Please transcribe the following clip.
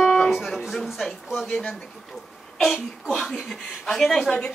それこれもさ、一個揚げなんだけど。え、一個揚げ。揚げないで。